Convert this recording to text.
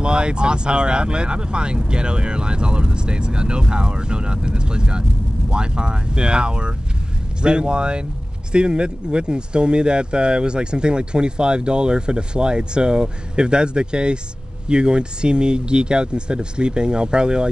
Lights and power outlet. I've been finding ghetto airlines all over the states. I got no power, no nothing. This place got Wi-Fi, power, red wine. Steven Wittens told me that it was like something like $25 for the flight. So if that's the case, you're going to see me geek out instead of sleeping. I'll probably like